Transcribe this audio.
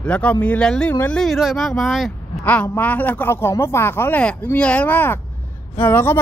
แล้วก็มีแรลลี่ด้วยมากมายมาแล้วก็เอาของมาฝากเขาแหละไม่มีอะไรมาก เราก็มา